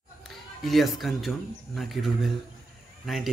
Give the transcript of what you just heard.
ইলিয়াস কাঞ্চন নাকি রুবেল? 90।